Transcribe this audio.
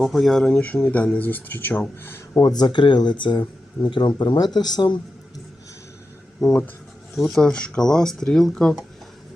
Я раніше ніде не зустрічав. От, закрили це мікроамперметр сам. От, тут шкала, стрілка.